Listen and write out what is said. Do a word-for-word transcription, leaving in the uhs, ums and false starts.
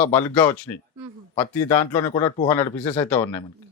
Bulk గా వచ్చినాయి. ప్రతి దాంట్లోనే కూడా two hundred pieces అయితే ఉన్నాయి మనకి.